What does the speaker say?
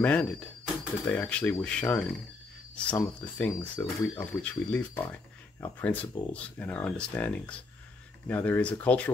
Demanded that they actually were shown some of the things of which we live by, our principles and our understandings. Now, there is a cultural